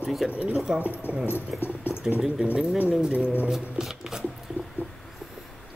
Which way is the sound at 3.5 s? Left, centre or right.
Centre.